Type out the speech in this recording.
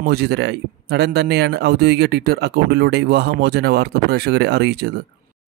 മോചിതരായി. നടൻ തന്നെയാണ് ഔദ്യോഗിക ട്വിറ്റർ അക്കൗണ്ടിലൂടെ വിവാഹമോചന വാർത്ത പ്രേക്ഷകരെ അറിയിച്ചത്.